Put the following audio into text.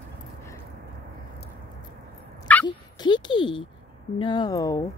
Kiki! No.